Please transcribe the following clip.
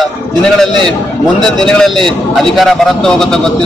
ದಿನಗಳಲ್ಲಿ, ಮುಂದಿನ ದಿನಗಳಲ್ಲಿ ಅಧಿಕಾರ ಬರುತ್ತೋ ಹೋಗುತ್ತೋ ಗೊತ್ತಿಲ್ಲ.